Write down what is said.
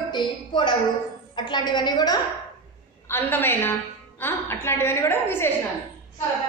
పొడవు, అట్లాంటివన్నీ కూడా అందమైన, అట్లాంటివన్నీ కూడా విశేషణాలు. తర్వాత.